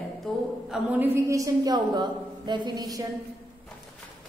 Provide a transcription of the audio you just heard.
तो अमोनिफिकेशन क्या होगा, डेफिनेशन।